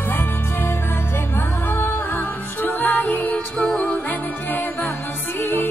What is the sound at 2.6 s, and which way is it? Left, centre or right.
Music, left.